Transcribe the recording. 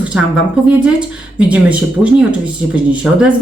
Chciałam Wam powiedzieć. Widzimy się później, oczywiście później się odezwę.